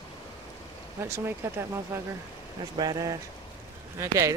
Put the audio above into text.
Like somebody cut that motherfucker. That's badass. Okay.